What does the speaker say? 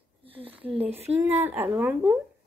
Le final al bambú.